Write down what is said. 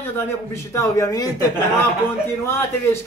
Della mia pubblicità ovviamente, però continuatevi a